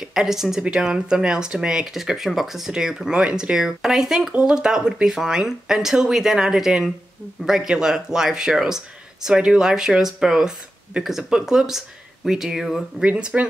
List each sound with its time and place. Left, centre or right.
0.0 s speech: centre
4.3 s speech: centre
13.0 s speech: centre